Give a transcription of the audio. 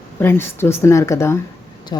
Friends చూస్తున్నారు కదా.